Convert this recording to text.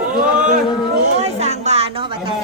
โอ้ย สร้างบ้านเนาะบัดนี้